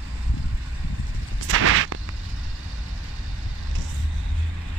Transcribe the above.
(no speech)